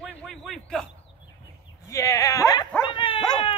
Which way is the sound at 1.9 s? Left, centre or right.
Centre.